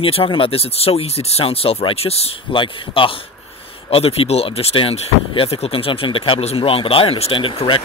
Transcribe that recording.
When you're talking about this, it's so easy to sound self-righteous. Like, other people understand ethical consumption and capitalism wrong, but I understand it correct.